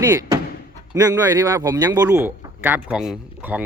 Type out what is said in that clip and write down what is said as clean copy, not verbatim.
นี่เนื่องด้วยที่ว่าผมยังบ่รู้กราฟของ